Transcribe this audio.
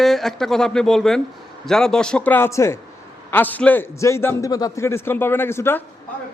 একটা কথা আপনি বলবেন, যারা দর্শকরা আছে আসলে যেই দাম দিবেন তার থেকে ডিসকাউন্ট পাবে না কিছুটা?